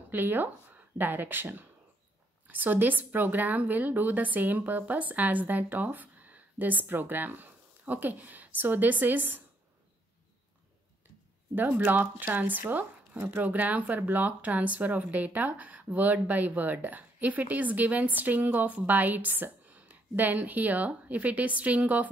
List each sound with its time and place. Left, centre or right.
0.1 s speech: right
11.5 s speech: right